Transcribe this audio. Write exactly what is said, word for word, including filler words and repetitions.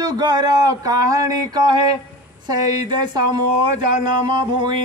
ଯୁଗର କାହାଣୀ କହେ, ସେଇ ଦେଶ ମୋ ଜନମ ଭୂଇଁ।